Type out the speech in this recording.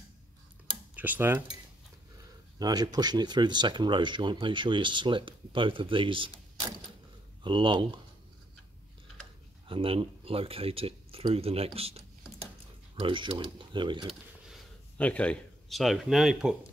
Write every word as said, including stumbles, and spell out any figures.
Just there. Now as you're pushing it through the second rose joint, make sure you slip both of these along and then locate it through the next rose joint. There we go. Okay, so now you put